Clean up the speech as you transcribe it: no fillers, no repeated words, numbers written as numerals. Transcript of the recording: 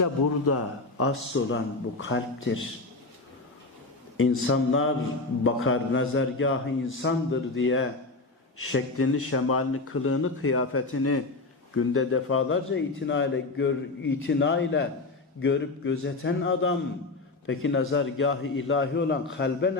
Burada asıl olan bu kalptir. İnsanlar bakar nazargahı insandır diye şeklini, şemalini, kılığını, kıyafetini günde defalarca itina ile görüp gözeten adam, peki nazargahı ilahi olan kalbe